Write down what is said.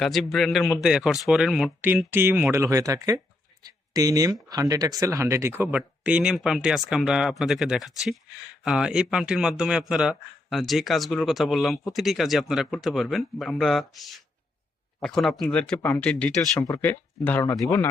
গাজী ব্র্যান্ডের মধ্যে 1 হর্স পাওয়ারের মোট তিনটি মডেল হয়ে থাকে, 10M, 100 XL, 100 eco. But 10M পাম্পটি আজকে আমরা আপনাদেরকে দেখাচ্ছি। এই পাম্পটির মাধ্যমে আপনারা যে কাজগুলোর কথা বললাম প্রতিটি কাজই আপনারা করতে পারবেন। আমরা এখন আপনাদেরকে পাম্পটির ডিটেলস সম্পর্কে ধারণা দিব। না।